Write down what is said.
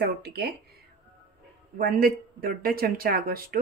ಸೌಟಿಗೆ ಒಂದು ದೊಡ್ಡ ಚಮಚ ಆಗೋಷ್ಟು.